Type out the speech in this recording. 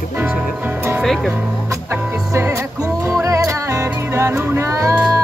Bezig, hè? Zeker. Hasta que se cure la herida luna.